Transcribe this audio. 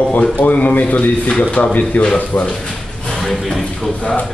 O è un momento di difficoltà obiettivo della squadra? Un momento di difficoltà.